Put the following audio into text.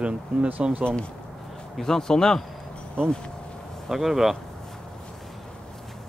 Rundt den liksom sånn. Ikke sant? Sånn, ja. Sånn. Da går det bra.